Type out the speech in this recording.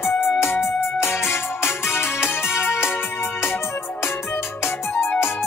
(no speech)